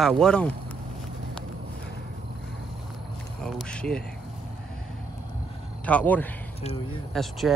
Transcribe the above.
What on? Oh shit. Top water. Hell yeah. That's what you